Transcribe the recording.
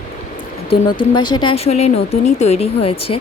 তো নতুন বাসাটা আসলে নতুনই তৈরি হয়েছে।